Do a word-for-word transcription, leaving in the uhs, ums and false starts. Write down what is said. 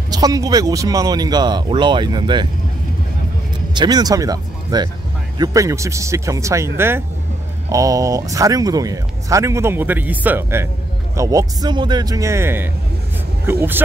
천구백오십만 원인가 올라와 있는데 재밌는 차입니다. 네, 육백육십 씨씨 경차인데 어, 사륜구동이에요. 사륜구동 모델이 있어요. 네. 그러니까 웍스 모델 중에 그 옵션.